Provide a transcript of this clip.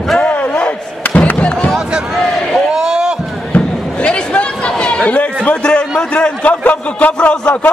Felix! Felix, mitreden, mitreden, komm, komm, komm, komm raus da, komm!